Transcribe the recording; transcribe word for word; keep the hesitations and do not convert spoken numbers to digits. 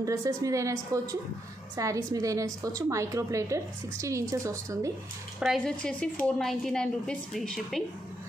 Dresses మీద అయినా వేసుకోవచ్చు, శారీస్ మీద అయినా వేసుకోవచ్చు. Micro plated sixteen inches వస్తుంది. ప్రైస్ వచ్చేసి four ninety nine rupees free shipping.